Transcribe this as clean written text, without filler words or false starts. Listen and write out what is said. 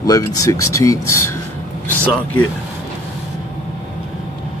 11/16 socket.